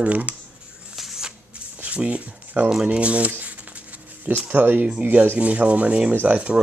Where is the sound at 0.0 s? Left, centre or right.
Right.